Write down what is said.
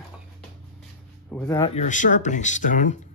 Without your sharpening stone.